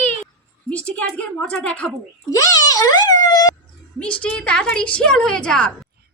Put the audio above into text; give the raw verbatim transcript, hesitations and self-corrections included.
মিষ্টিকে আজকে মজা দেখাবো। মিষ্টি তাড়াতাড়ি শিয়াল হয়ে যাক।